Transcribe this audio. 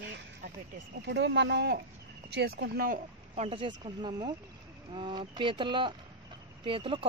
ఇప్పుడు మనం చేసుకుంటున్నాం, వంట చేసుకుంటున్నాము. పీతలు.